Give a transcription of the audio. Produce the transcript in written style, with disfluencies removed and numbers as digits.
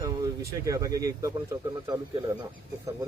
विषय क्या था की एकदा पण करना चालू केलं ना तो सर्व.